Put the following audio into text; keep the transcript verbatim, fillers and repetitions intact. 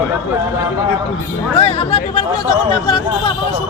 আমরা পেপারগুলো যখন আপনার হাতে দেবো, আপনারা।